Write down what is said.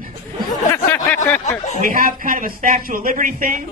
We have kind of a Statue of Liberty thing.